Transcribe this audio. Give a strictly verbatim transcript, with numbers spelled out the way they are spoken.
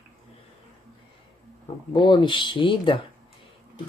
Uma boa mexida.